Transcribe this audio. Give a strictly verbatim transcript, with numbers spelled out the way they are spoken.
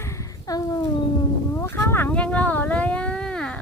โอ้โหข้างหลังยังหล่อเลยอ่ะ